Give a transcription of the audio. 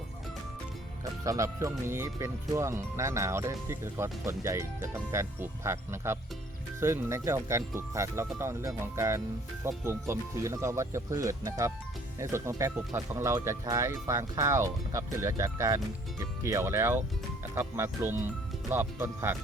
ครับสำหรับช่วงนี้เป็นช่วงหน้าหนาวที่เกษตรกรส่วนใหญ่จะทำการปลูกผักนะครับ ซึ่งในเรื่องของการปลูกผักเราก็ต้องเรื่องของการควบคุมความชื้นแล้วก็วัชพืชนะครับ ในส่วนของแปลงปลูกผักของเราจะใช้ฟางข้าวนะครับที่เหลือจากการเก็บเกี่ยวแล้วนะครับ มาคลุมรอบต้นผัก